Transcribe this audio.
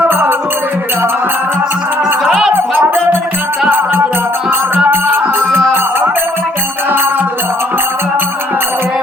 బాలుడేమి రామ రామ. బాలుడే మణికంఠ రాజు రామ రామ.